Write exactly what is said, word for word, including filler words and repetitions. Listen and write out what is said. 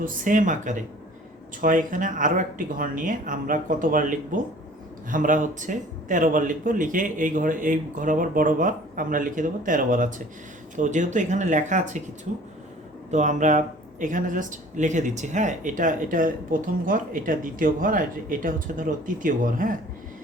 Same আকারে ছয় এখানে আরও একটি ঘর নিয়ে আমরা কতবার লিখব? আমরা হচ্ছে তেরো বার লিখব। লিখে এই ঘরে এই ঘর আবার বড় বার আমরা লিখে দেবো তেরো বার আছে। তো যেহেতু এখানে লেখা আছে কিছু, তো আমরা এখানে জাস্ট লিখে দিচ্ছি। হ্যাঁ, এটা এটা প্রথম ঘর, এটা দ্বিতীয় ঘর, আর এটা হচ্ছে ধরো তৃতীয় ঘর। হ্যাঁ।